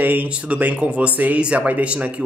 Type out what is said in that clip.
Gente, tudo bem com vocês? Já vai deixando aqui o